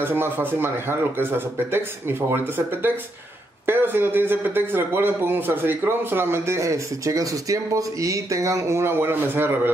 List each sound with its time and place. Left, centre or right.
0.0 s a man's voice: right